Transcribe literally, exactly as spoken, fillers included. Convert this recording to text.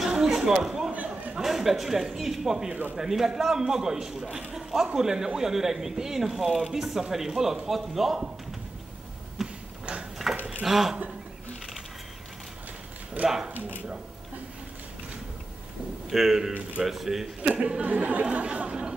Úgy tartom, nem becsület így papírra tenni, mert lám maga is, uram. Akkor lenne olyan öreg, mint én, ha visszafelé haladhatna. Rákmódra. Őrült beszéd.